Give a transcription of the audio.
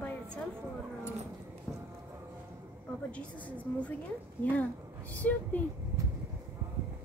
By itself or Papa Jesus is moving it? Yeah, should be.